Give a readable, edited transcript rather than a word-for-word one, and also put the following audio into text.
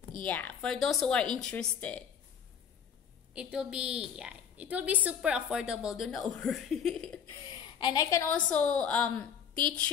Yeah, for those who are interested, it will be super affordable, do not worry. And I can also teach.